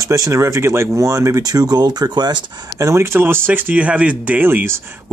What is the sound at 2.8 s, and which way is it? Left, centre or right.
Speech, right.